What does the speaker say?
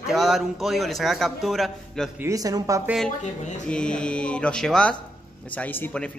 Te va a dar un código, le sacás captura, lo escribís en un papel y lo llevás. O sea, ahí sí ponés.